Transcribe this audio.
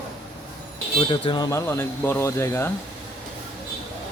ওইটা হচ্ছে নর্মাল, অনেক বড় জায়গা।